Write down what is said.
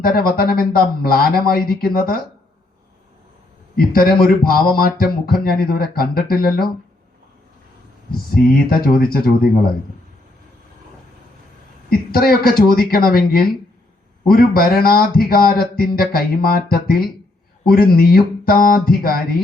വതനമെന്താ മ്ലാനമായിരിക്കുന്നത്? ഇത്തരമൊരു ഭാവമാറ്റം മുഖം ഞാൻ ഇതുവരെ കണ്ടിട്ടില്ലല്ലോ. സീത ചോദിച്ച ചോദ്യങ്ങളായത്. ഇത്രയൊക്കെ ചോദിക്കണമെങ്കിൽ ഒരു ഭരണാധികാരത്തിന്റെ കൈമാറ്റത്തിൽ ഒരു നിയുക്താധികാരി.